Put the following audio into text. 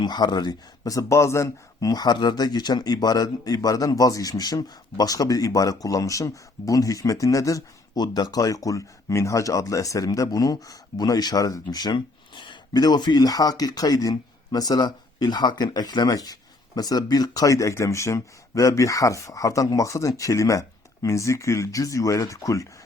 Muharreri. Mesela bazen muharrerde geçen ibareden vazgeçmişim. Başka bir ibare kullanmışım. Bunun hikmeti nedir? O Dekaikul Minhac adlı eserimde buna işaret etmişim. Bir de ve fi ilhaki kaydin, mesela ilhakin eklemek. Mesela bir kayd eklemişim veya bir harf. Harftan maksat kelime. Min zikril cüz'i ve kul.